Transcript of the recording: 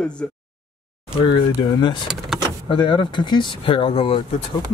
Are we really doing this? Are they out of cookies? Here, I'll go look. Let's hope.